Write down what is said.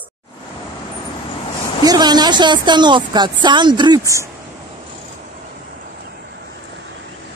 Первая наша остановка – Цандрыпш.